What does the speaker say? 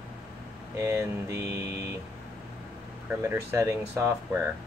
in the perimeter setting software.